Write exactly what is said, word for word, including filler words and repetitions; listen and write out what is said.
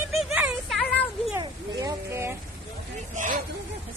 Baby girl is allowed here. Okay.